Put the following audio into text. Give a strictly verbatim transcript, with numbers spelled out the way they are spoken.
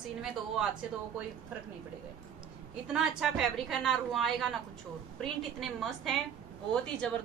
Machine में धो, हाथ से धो, कोई फर्क नहीं पड़ेगा। इतना अच्छा फैब्रिक है, ना रुआ आएगा ना कुछ और। प्रिंट इतने मस्त हैं, बहुत ही जबरदस्त।